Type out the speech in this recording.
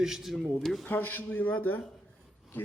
Oluyor. Karşılığına da.